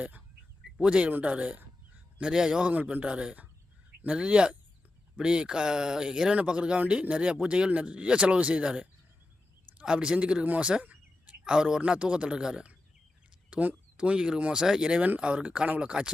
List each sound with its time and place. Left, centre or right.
0.8 s speech: right
1.5 s fowl: right
2.2 s speech: centre
10.4 s speech: right
10.7 s bird: right
11.8 s speech: right
13.5 s speech: right
13.9 s speech: right